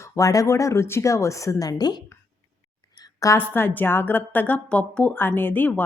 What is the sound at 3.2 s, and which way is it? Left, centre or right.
A woman's voice, left.